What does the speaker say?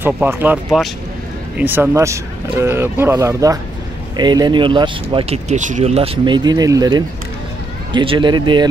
Otoparklar var. İnsanlar buralarda eğleniyorlar, vakit geçiriyorlar. Medinelilerin geceleri değerli.